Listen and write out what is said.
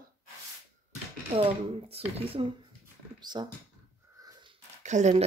Zu diesem Kalender.